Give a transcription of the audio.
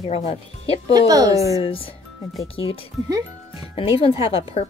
Here I'll have hippos. Aren't they cute? Mm-hmm. And these ones have a purple.